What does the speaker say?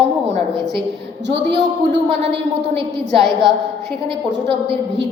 সম্ভাবনা রয়েছে। যদিও কুলু মানালির মতন একটি জায়গা, সেখানে পর্যটকদের ভিড়।